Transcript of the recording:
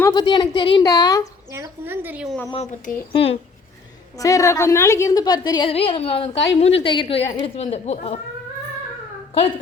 அம்மா பற்றி எனக்கு தெரியும்டா. எனக்கு தான் தெரியும் உங்க அம்மா பத்தி. ம், சரி, கொஞ்ச நாளைக்கு இருந்து பாரு, தெரியாது. அதை அந்த காய் மூஞ்சில் தேய்க்கிறதுக்கு எடுத்து வந்த கழுத்து.